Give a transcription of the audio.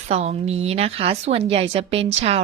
2 นี้นะคะ ส่วนใหญ่จะเป็นชาว